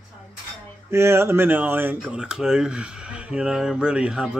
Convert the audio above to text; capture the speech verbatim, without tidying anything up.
Yeah, at the minute I ain't got a clue. You know, really haven't.